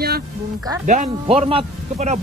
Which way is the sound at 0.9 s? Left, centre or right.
Right.